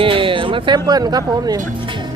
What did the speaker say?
นี่มา sample ครับผมนี่